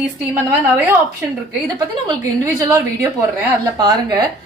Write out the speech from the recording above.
Steam அந்த மாதிரி நிறைய ஆப்ஷன் இருக்கு. இதை பத்தி நான் உங்களுக்கு இண்டிவிஜுவலா ஒரு வீடியோ போடுறேன், அதுல பாருங்க.